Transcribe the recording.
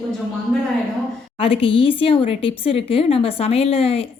கொஞ்சம் மங்கலாயிடும். அதுக்கு ஈஸியாக ஒரு டிப்ஸ் இருக்குது. நம்ம சமையலில்.